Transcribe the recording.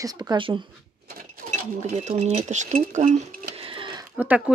Сейчас покажу. Где-то у меня эта штука. Вот такой.